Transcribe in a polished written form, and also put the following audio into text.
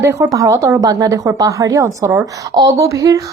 দেশৰ ভাৰত আৰু বাংলাদেশৰ পাহাৰীয়া অঞ্চলৰ অগভীৰ।